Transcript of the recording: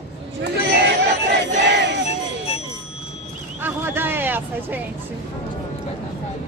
Julieta presente! A roda é essa, gente.